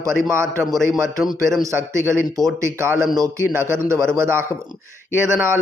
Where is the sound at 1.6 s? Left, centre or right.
Right.